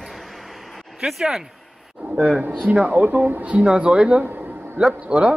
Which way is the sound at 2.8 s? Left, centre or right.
Right.